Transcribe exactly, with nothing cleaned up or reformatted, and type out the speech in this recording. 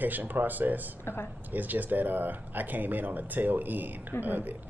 Process. Okay. It's just that uh, I came in on the tail end Mm-hmm. of it.